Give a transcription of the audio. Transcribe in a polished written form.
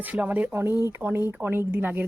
ছিল আমাদের অনেক অনেক অনেক দিন আগের।